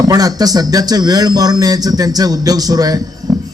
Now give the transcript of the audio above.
पण आता सध्याचं वेळ मारून यायचं त्यांचा उद्योग सुरू आहे.